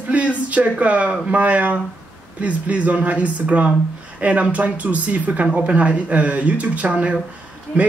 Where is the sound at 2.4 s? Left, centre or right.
Right.